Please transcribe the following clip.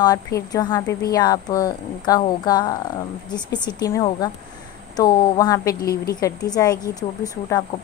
और फिर जहाँ पे भी आप का होगा, जिस भी सिटी में होगा, तो वहाँ पे डिलीवरी कर दी जाएगी। जो भी सूट आपको।